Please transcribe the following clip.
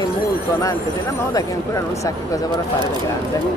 Molto amante della moda che ancora non sa che cosa vorrà fare da grande.